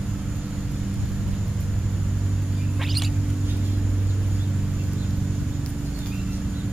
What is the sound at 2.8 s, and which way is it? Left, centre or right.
Rodents, centre.